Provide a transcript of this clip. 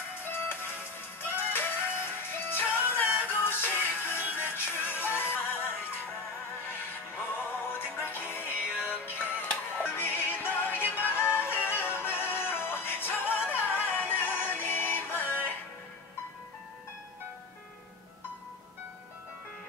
전하고 싶은 내 true light 모든 걸 기억해. 이 너의 마음으로 전하는 이 말.